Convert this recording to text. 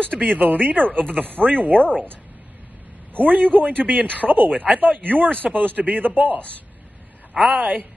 To be the leader of the free world. Who are you going to be in trouble with? I thought you were supposed to be the boss. I